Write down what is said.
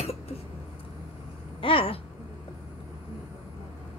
Ah.